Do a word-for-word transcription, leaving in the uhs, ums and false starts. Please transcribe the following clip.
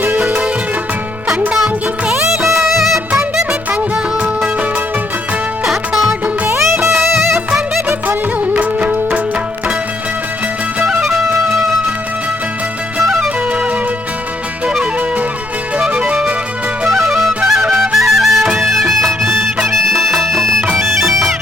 கண்டாங்கி சேல தங்கமே தங்கம், காத்தாடும் வேளை சங்கதி சொல்லும்.